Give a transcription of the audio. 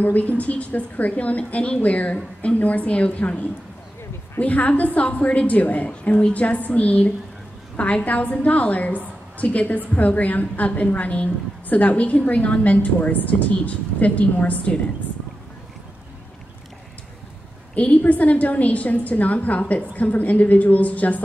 Where we can teach this curriculum anywhere in North San Diego County. We have the software to do it, and we just need $5,000 to get this program up and running so that we can bring on mentors to teach 50 more students. 80% of donations to nonprofits come from individuals just